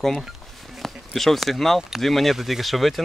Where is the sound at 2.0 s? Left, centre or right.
Centre.